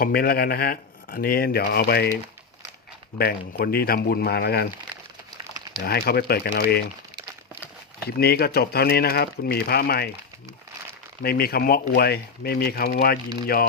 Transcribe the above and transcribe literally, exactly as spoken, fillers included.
คอมเมนต์แล้วกันนะฮะ อันนี้เดี๋ยวเอาไป แบ่งคนที่ทำบุญมาแล้วกัน เดี๋ยวให้เขาไปเปิดกันเอาเอง คลิปนี้ก็จบเท่านี้นะครับ คุณหมีพระใหม่ ไม่มีคำว่าอวย ไม่มีคำว่ายินยอ